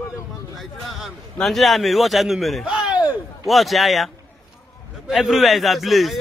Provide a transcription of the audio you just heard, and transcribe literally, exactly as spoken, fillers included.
Nigeria Army, watch anu mere. Watch ya. Everywhere is ablaze.